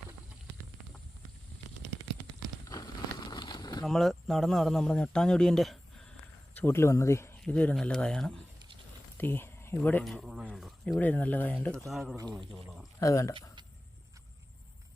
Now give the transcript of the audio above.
നമ്മൾ നടന്ന് നടന്ന് നമ്മുടെ ഞെട്ടാഞ്ഞൊടിയന്റെ ചുവട്ടിൽ വന്നത്. ഇതൊരു നല്ല കായാണ്. ഇവിടെ ഒരു നല്ല കായുണ്ട്. അത് വേണ്ട.